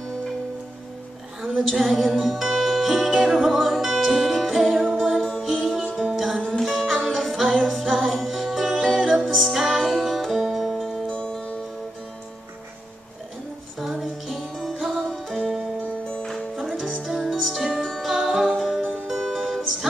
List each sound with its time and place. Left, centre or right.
1.6 s music: centre
7.2 s a capella: centre
7.8 s music: centre
11.1 s music: left
13.7 s music: centre
15.8 s music: left
16.3 s music: centre
16.6 s music: centre